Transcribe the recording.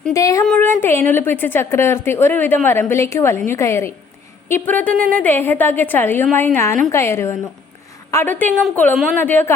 ദേഹം മുഴുവൻ തേനൊലിപ്പിച്ച ചക്രവർത്തി ഒരുവിധം വരമ്പിലേക്ക് വലിഞ്ഞു കയറി. ഇപ്പുറത്തുനിന്ന് ദേഹത്താകെ ചളിയുമായി ഞാനും കയറി വന്നു. അടുത്തെങ്ങും കുളമോ നദിയോ.